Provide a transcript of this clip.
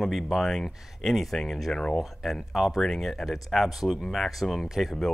To be buying anything in general and operating it at its absolute maximum capability.